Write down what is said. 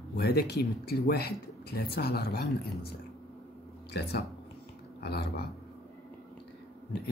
وهذا كيمثل واحد 3 على 4 من N zéro، 3 على 4. من.